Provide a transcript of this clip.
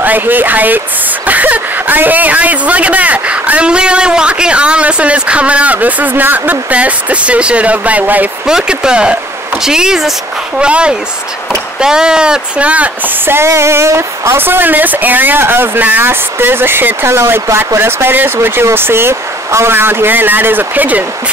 I hate heights. I hate heights. Look at that. I'm literally walking on this and it's coming out. This is not the best decision of my life. Look at that. Jesus Christ. That's not safe. Also in this area of Mass, there's a shit ton of like black widow spiders, which you will see all around here, and that is a pigeon.